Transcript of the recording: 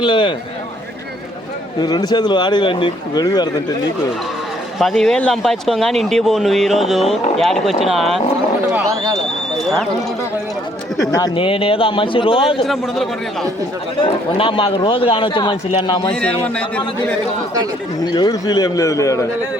నువ్వు రెండు చేతులు ఆడి నీకు గొడుగు పెడుతుంటే నీకు. 10,000 సంపాదించుకోగానే ఇంటికి పోవు నువ్వు. ఈరోజు యాడికి వచ్చినా? నేనేదో ఆ మనిషి రోజు ఉన్నా, మాకు రోజు కానొచ్చే మనిషి లే నా మనిషి. ఎవరు ఫీల్ ఏం లేదు ఆడ.